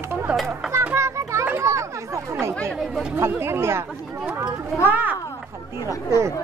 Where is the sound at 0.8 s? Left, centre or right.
Right.